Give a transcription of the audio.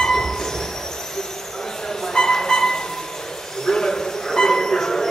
I really wish I